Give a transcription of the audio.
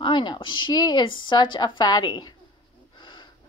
I know. She is such a fatty.